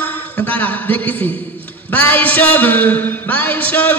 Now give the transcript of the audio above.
Kanta na, JKC. By server, by server.